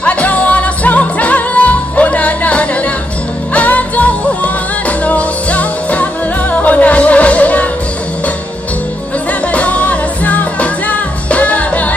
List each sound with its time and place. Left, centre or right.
0.0 s music: left
9.5 s music: left